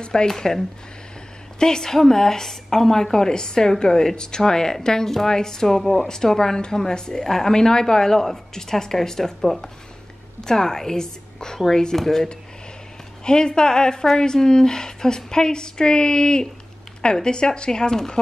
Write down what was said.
Bacon. This hummus, oh my god, it's so good. Try it. Don't buy store brand hummus. I mean, I buy a lot of just Tesco stuff, but that is crazy good. Here's that frozen puff pastry. Oh, this actually hasn't come.